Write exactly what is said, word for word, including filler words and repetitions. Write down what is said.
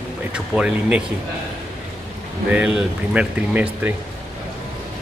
Hecho por el INEGI del primer trimestre.